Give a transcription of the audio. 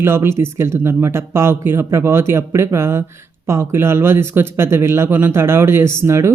లోపలికి తీసుకెళ్తుంది అనమాట. పావు కిలో ప్రభావతి అప్పుడే పావు కిలో హల్వా తీసుకొచ్చి పెద్ద విల్లా కొన్నంత హడావుడి చేస్తున్నాడు.